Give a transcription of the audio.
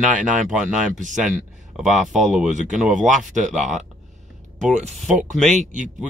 99.9% of our followers are going to have laughed at that. But fuck me,